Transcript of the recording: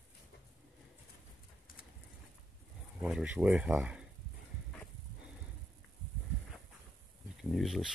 Water's way high. You can usually